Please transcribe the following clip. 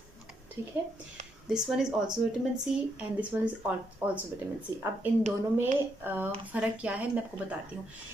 ठीक है। This one is also vitamin C and this one is also vitamin C. अब इन दोनों में फ़र्क क्या है मैं आपको बताती हूँ।